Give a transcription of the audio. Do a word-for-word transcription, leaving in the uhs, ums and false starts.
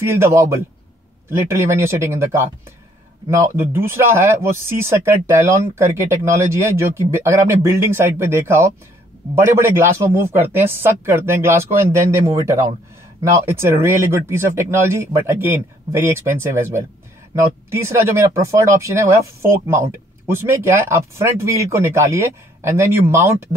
Feel the wobble literally when you sitting in the car. Now जो दूसरा है वो सी सकर टैलॉन करके टेक्नोलॉजी है, जो कि अगर आपने बिल्डिंग साइट पे देखा हो, बड़े बड़े ग्लास वो मूव करते हैं, सक करते हैं ग्लास को and then they move it around. Now it's a really good piece of technology, but again very expensive as well. Now तीसरा जो मेरा प्रेफर्ड ऑप्शन है वो है फोर्क माउंट। उसमें क्या है, आप फ्रंट व्हील को निकालिए and then you mount.